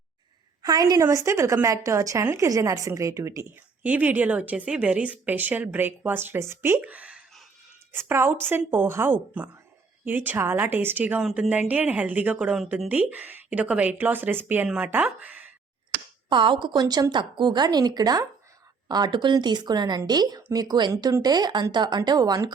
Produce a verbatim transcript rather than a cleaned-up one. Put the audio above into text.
Hi అండి, నమస్తే. Welcome back to our channel Girija Nursing Creativity. ఈ వీడియోలో వచ్చేసి very special breakfast recipe, sprouts and poha upma. ఇది చాలా టేస్టీగా ఉంటుందండి అండ్ హెల్తీగా కూడా ఉంటుంది. ఇది ఒక weight loss recipe అనమాట. పావుకు కొంచెం తక్కువగా నేను ఇక్కడ అటుకులను తీసుకున్నానండి. మీకు ఎంత ఉంటే అంత, అంటే వన్.